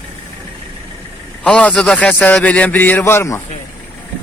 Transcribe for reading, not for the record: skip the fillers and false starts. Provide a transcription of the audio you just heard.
Hal-hazırda xərc tələb eləyən bir yeri varmı? Xeyr.